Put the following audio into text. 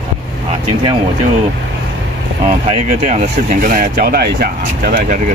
啊，今天我就拍一个这样的视频跟大家交代一下啊，交代一下这个。